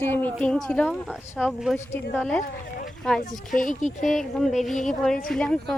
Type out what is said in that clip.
Meeting ছিল সব গোষ্ঠীর দলের। আজ খেয়ে কি খেয়ে একদম বেরিয়ে পড়েছিলাম। তো।